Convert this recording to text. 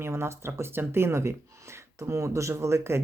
Вона в Старокостянтинові. Тому дуже велике.